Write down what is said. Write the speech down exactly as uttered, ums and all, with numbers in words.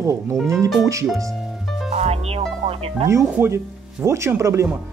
Но у меня не получилось. А, не уходит, да? Не уходит. Вот в чем проблема.